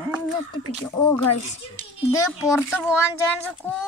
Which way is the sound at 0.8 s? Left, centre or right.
Centre.